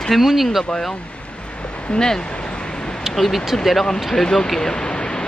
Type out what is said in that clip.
대문인가 봐요. 근데 여기 밑으로 내려가면 절벽이에요.